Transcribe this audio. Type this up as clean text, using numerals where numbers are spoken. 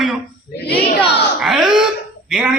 લીટો. દેરાણી.